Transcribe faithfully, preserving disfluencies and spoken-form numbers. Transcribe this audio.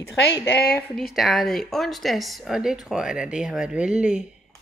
I tre dage, for de startede i onsdags, og det tror jeg da, det har været vældig.